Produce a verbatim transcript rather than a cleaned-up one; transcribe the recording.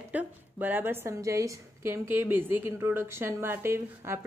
બરાબર સમજાવીશ, કેમ કે બેઝિક ઇન્ટ્રોડક્શન માટે આપણે.